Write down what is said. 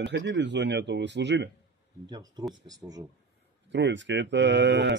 Находились в зоне АТО, вы служили? Я в Троицке служил. В Троицке, это...